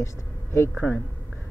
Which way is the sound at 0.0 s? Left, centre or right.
Left.